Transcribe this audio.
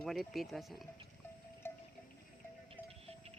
บ่ได้ปิดว่าซั่น